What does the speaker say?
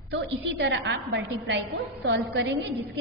तो इसी तरह आप मल्टीप्लाई को सॉल्व करेंगे, जिसके।